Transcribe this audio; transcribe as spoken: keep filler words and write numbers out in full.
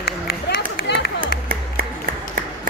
أمي. برافو برافو.